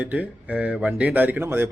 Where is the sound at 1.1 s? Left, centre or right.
Right.